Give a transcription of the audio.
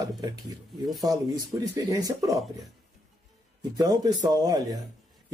Para aquilo. Eu falo isso por experiência própria. Então, pessoal, olha,